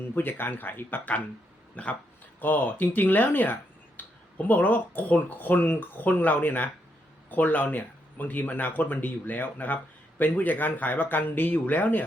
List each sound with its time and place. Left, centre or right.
0.1 s speech: left